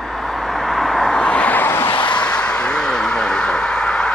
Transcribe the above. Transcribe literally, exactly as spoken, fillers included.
เออไม่ใช่ไม่ใช่